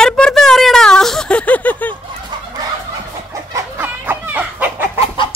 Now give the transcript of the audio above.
പുറത്ത് കയറിയടാ.